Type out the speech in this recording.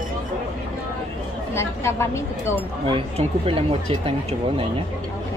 Này, các bạn miếng thịt cừu này. Oui, chúng coupe la moitié tăng cho bố này nhé.